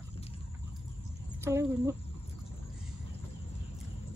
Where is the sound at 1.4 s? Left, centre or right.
Centre.